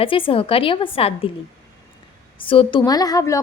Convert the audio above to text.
सहकार्य व साथ दिली. सो तुम्हाला हा ब्लॉग.